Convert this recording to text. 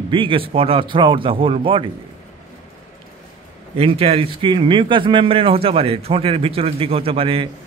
Big spot or throughout the whole body. Entire skin, mucous membrane হতে পারে, ঠোঁটের ভিতরের দিকে হতে পারে।